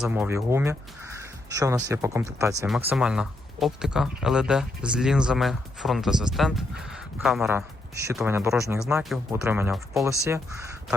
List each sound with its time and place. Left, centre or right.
0.0 s speech: centre